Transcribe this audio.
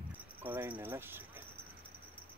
Kolejny leszczyk.